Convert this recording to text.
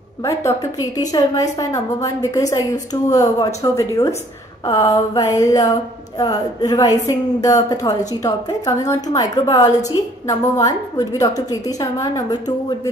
But Dr. Preeti Sharma is my number one because I used to watch her videos while revising the pathology topic. Coming on to microbiology, number one would be Dr. Preeti Sharma, number two would be